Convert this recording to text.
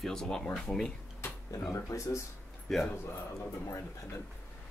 Feels a lot more homey than other places. Yeah. Feels a little bit more independent.